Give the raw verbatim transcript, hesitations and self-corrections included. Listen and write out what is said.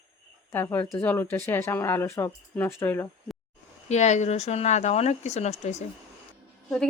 তারপরে তো জল উঠে শেষ, আমার আলু সব নষ্ট হইলো, পেঁয়াজ রসুন আদা অনেক কিছু নষ্ট হয়েছে।